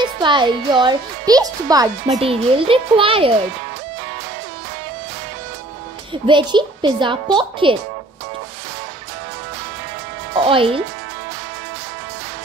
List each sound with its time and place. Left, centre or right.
0.0 s speech: centre
6.2 s speech: centre
10.3 s a woman's voice: centre